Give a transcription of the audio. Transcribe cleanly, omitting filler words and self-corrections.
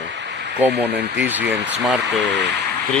common and easy and smart.